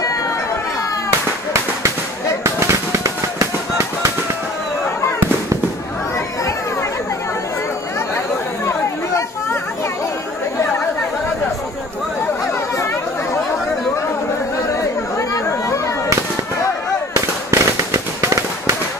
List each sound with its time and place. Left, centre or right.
2.4 s fireworks: right
8.6 s chatter: left
17.1 s fireworks: right